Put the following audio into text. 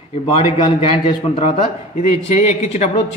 ఈ బాడీకి కానీ జాయింట్ చేసుకున్న తర్వాత ఇది చేయి ఎక్కించేటప్పుడు.